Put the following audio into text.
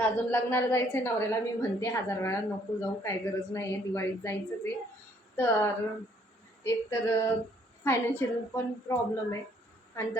अजून लग्नाला जायचं आहे नवऱ्याला. मी म्हणते हजार वेळा नको जाऊ, काय गरज नाही आहे, दिवाळीत जायचंच आहे. तर एक तर फायनान्शियल पण प्रॉब्लेम आहे आणि.